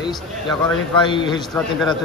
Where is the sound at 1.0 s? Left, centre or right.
Centre.